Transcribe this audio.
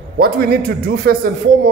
What we need to do first and foremost.